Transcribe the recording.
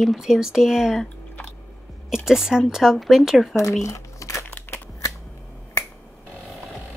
Fills the air. It's the scent of winter for me.